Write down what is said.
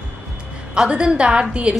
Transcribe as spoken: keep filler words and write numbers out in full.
Other than that, the